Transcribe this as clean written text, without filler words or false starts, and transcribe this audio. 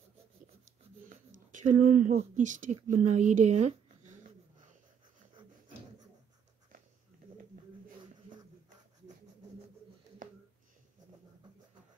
चलो हम hockey stick बना ही रहे हैं।